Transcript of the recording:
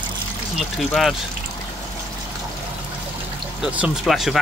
Doesn't look too bad. Got some splash of